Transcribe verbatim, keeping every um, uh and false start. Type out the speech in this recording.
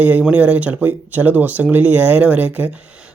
ഏഴ് മണി വരെ, ചിലപ്പോൾ ചില ദിവസങ്ങളിൽ ഏഴര വരെയൊക്കെ.